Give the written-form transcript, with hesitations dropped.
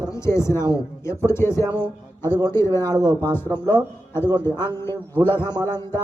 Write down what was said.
చేసినాము. ఎప్పుడు చేసాము? అదిగోండి 24వ పాసురంలో అదిగోండి అన్ని ఉలగమలంద.